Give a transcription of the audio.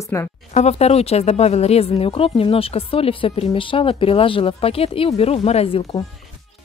А во вторую часть добавила резанный укроп, немножко соли, все перемешала, переложила в пакет и уберу в морозилку.